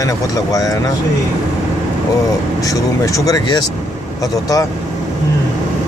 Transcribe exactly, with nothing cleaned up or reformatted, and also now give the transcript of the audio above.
मैंने खुद लगवाया है ना। और शुरू में शुक्र गैस होता।